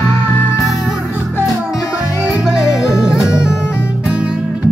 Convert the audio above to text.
Put a spell on you, baby.